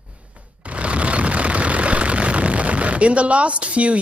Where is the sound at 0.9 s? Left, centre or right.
Right.